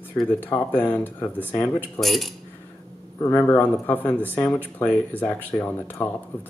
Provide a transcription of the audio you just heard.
Through the top end of the sandwich plate. Remember, on the Puffin, the sandwich plate is actually on the top of the